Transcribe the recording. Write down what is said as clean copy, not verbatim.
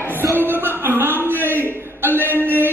Zogam ah a hang ngei, a leng ngei.